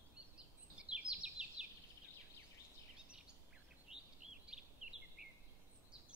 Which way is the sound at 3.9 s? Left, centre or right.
Centre.